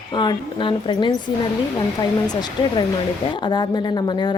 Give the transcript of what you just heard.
ನಾನು ಪ್ರೆಗ್ನೆನ್ಸಿನಲ್ಲಿ ಒಂದು 5 ಮಂತ್ಸ್ ಅಷ್ಟೇ ಡ್ರೈವ್ ಮಾಡಿದ್ದೆ. ಅದಾದಮೇಲೆ ನಮ್ಮ ಮನೆಯವರ.